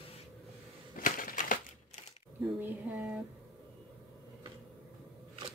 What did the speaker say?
Here we have.